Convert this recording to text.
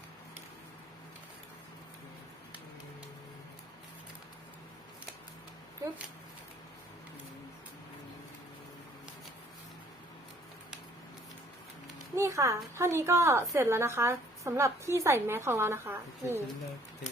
นี่ค่ะ เท่านี้ก็เสร็จแล้วนะคะสำหรับที่ใส่แมสของเรานะคะ นี่